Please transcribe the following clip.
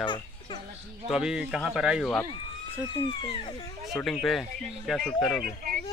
तो अभी कहाँ पर आई हो आप? शूटिंग पे। शूटिंग पे क्या शूट करोगे?